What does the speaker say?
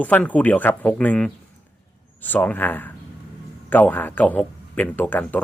ฟันคู่เดียวครับ 61 25 95 96 เป็นตัวกันตัว